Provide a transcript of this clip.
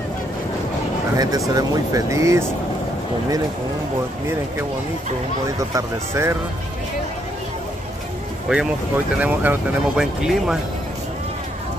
La gente se ve muy feliz. Pues miren, miren qué bonito, un bonito atardecer. Hoy tenemos buen clima.